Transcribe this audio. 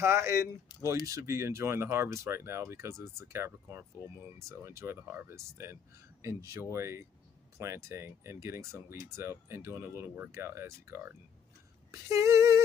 Cotton. Well, you should be enjoying the harvest right now because it's a Capricorn full moon. So enjoy the harvest and enjoy planting and getting some weeds up and doing a little workout as you garden. Peace.